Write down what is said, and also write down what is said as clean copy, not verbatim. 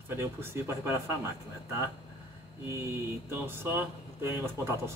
Farei o possível para reparar essa máquina, tá? E então só tem mais contato.